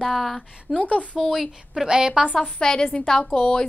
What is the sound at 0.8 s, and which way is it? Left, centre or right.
Speech, left.